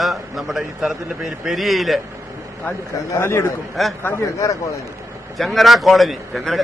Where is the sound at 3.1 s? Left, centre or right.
Left.